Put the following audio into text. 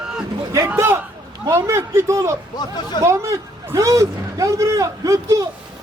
Yekta. Muhammed git oğlum. Muhammed. Yavuz gel buraya. Göktuğ.